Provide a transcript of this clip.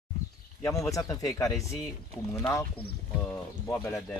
I-am învățat în fiecare zi cu mâna, cu boabele de